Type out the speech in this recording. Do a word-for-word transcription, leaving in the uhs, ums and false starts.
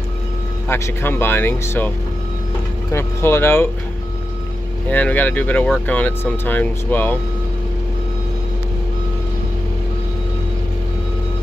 Actually combining, so I'm gonna pull it out, and we gotta do a bit of work on it sometime as well.